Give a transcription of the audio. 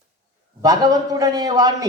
భగవంతుడనే వాణ్ణి.